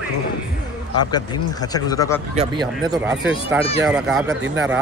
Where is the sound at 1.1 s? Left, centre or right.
Centre.